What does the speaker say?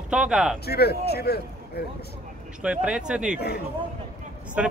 Toga što je predsednik